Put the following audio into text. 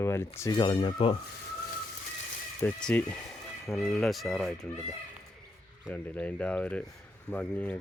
വലിച്ച് കളഞ്ഞപ്പോൾ തെച്ചി നല്ല ഉഷാറായിട്ടുണ്ടല്ലോ. കണ്ടില്ല അതിന്റെ ആ ഒരു ഭംഗി.